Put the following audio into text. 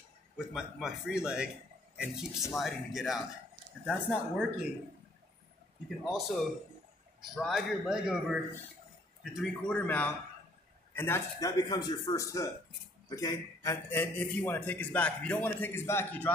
with my free leg and keep sliding to get out. If that's not working, you can also drive your leg over to three-quarter mount, and that becomes your first hook, okay? And if you want to take his back. If you don't want to take his back, you drive.